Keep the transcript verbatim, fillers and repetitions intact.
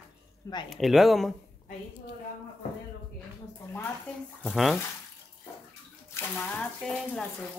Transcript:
Vaya. Y luego, ma. Ahí solo le vamos a poner lo que es los tomates. Ajá. Tomates, la cebolla.